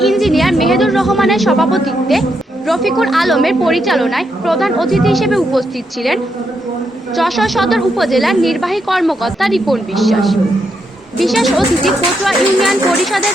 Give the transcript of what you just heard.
Engineer মেহেদুর রহমানের সভাপতিত্বে রফিকুল আলমের পরিচালনায় প্রধান অতিথি হিসেবে উপস্থিত ছিলেন যশোর সদর উপজেলার নির্বাহী কর্মকর্তা রিপন বিশ্বাস। বিশেষ অতিথি কচুয়া ইউনিয়ন পরিষদের।